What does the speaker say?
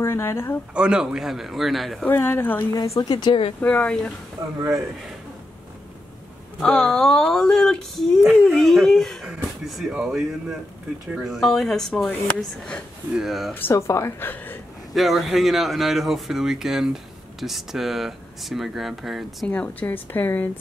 We're in Idaho? Oh no, we haven't. We're in Idaho. We're in Idaho, you guys. Look at Jared. Where are you? I'm right. Oh, little cutie. Do you see Ollie in that picture? Really? Ollie has smaller ears. Yeah. So far. Yeah, we're hanging out in Idaho for the weekend just to see my grandparents. Hang out with Jared's parents.